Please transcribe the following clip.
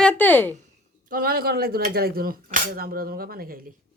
এতে। কোন মানে কোন লাগতো না, লাগতো না। আচ্ছা, জাম্বুরা তোমাকে পানি খাইলি।